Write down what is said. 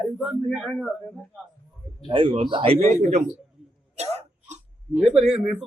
అది వద్దు, అయిపోయి కొంచెం.